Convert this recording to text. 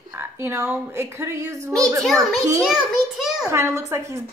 You know, it could have used a little bit more pink. Me too, me too. Kind of looks like he's